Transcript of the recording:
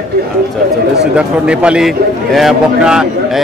আচ্ছা আচ্ছা, দেখো নেপালি বকনা।